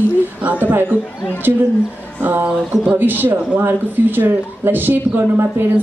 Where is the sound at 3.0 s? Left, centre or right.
Right.